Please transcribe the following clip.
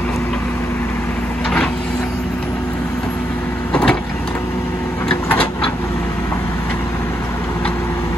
(no speech)